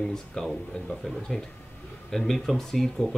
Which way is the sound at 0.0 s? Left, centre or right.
Centre.